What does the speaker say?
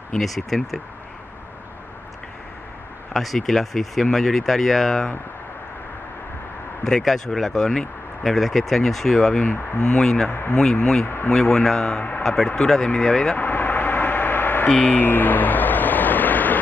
Inexistente. Así que la afición mayoritaria recae sobre la codorniz. La verdad es que este año ha habido muy, muy, muy, muy buena apertura de media veda. Y